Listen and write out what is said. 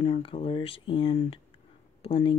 Our colors and blending.